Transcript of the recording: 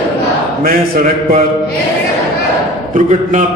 मैं सड़क पर दुर्घटना।